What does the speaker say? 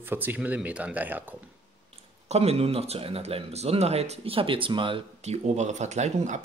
40 mm daherkommen. Kommen wir nun noch zu einer kleinen Besonderheit. Ich habe jetzt mal die obere Verkleidung.